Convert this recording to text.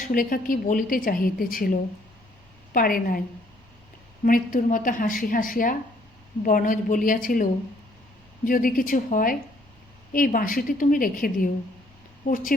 সুলেখা কি বলিতে চাহিতেছিল, পারে নাই। মৃত্যুর মতো হাসি হাসিয়া বনজ বলিয়াছিল, যদি কিছু হয় এই বাঁশিটি তুমি রেখে দিও, ওর চেয়ে।